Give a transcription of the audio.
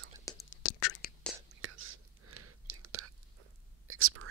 Moment to drink it because I think that expiration.